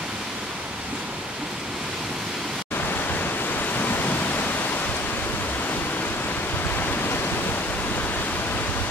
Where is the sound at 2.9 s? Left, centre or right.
Left.